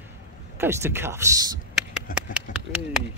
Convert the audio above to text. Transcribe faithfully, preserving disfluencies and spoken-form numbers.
Goes to Cuffs. Hey.